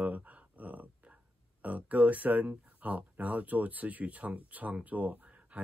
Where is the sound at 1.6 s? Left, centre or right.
Right.